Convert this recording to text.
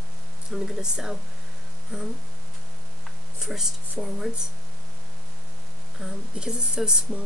I'm going to sew first forwards. Because it's so small.